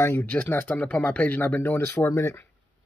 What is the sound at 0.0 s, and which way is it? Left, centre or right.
Speech, left.